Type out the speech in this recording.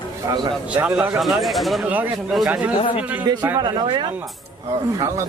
বেশি ভাড়া না ভাইয়া?